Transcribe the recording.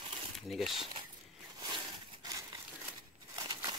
Ini guys.